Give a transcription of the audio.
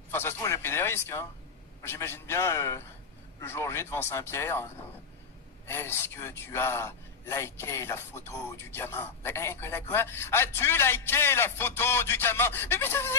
Enfin, ça se trouve, j'ai pris des risques, hein. J'imagine bien le jour J devant Saint-Pierre. Est-ce que tu as liké la photo du gamin? Quoi? As-tu liké la photo du gamin? Mais putain,